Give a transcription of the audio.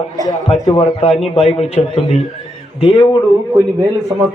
పతివ్రత అని బైబిల్ చెబుతుంది. దేవుడు కొన్ని వేల సంవత్సరాలు.